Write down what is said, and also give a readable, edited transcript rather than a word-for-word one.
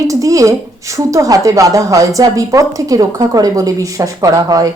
দিয়ে সুতো হাতে বাঁধা হয়, যা বিপদ থেকে রক্ষা করে বলে বিশ্বাস করা হয়।